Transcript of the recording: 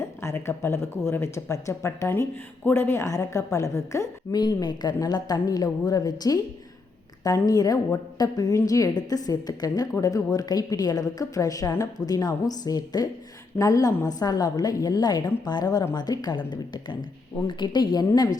அரை கப் அளவுக்கு ஊற வச்ச பச்சை பட்டாணி, கூடவே அரை கப் அளவுக்கு மீல் மேக்கர் நல்லா தண்ணியில் ஊற வச்சு தண்ணீரை ஒட்டை பிழிஞ்சு எடுத்து சேர்த்துக்கங்க. கூடவே ஒரு கைப்பிடி அளவுக்கு ஃப்ரெஷ்ஷான புதினாவும் சேர்த்து நல்லா மசாலாவில் எல்லா இடம் பரவுற மாதிரி கலந்து விட்டுக்கங்க. உங்ககிட்ட என்ன